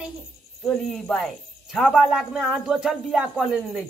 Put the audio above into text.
तोली by 6 lakh में अहाँ दोसर बियाह कऽ लेने।